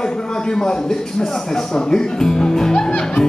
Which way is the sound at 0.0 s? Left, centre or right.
Centre.